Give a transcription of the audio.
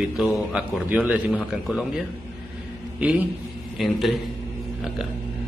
Acordeón le decimos acá en Colombia, y entre acá.